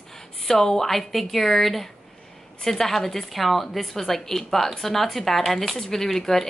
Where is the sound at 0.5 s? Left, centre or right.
Centre.